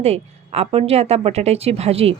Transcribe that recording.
आपण जे आता बटाट्याची भाजी.